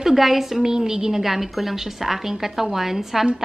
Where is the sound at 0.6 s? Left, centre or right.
Centre.